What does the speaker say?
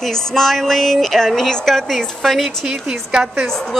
He's smiling and he's got these funny teeth. He's got this